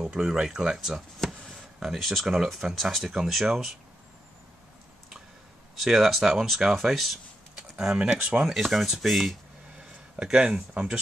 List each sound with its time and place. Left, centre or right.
0.0 s speech: centre
1.2 s a sound: centre
2.0 s speech: centre
5.9 s speech: centre
7.8 s speech: centre
8.5 s speech: centre
9.8 s speech: centre